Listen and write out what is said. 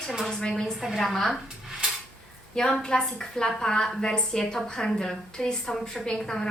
Może z mojego Instagrama. Ja mam Classic Flapa wersję Top Handle, czyli z tą przepiękną